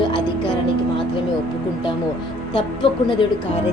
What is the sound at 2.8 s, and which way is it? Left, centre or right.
Speech, left.